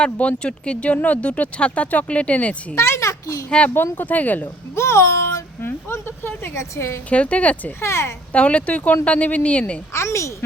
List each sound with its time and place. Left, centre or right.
0.0 s speech: centre
2.7 s a child's voice: left
3.9 s speech: left
4.7 s a child's voice: left
5.6 s a woman's voice: left
7.1 s speech: centre
7.8 s a child's voice: left
8.3 s speech: centre
9.9 s speech: left